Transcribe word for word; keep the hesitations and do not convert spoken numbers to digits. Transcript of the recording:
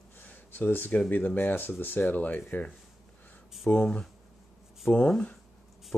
So this is gonna be the mass of the satellite here. Boom, boom.